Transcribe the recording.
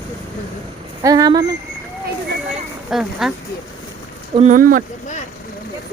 เออ หามาไหม เออ อ่ะ อุดหนุนหมด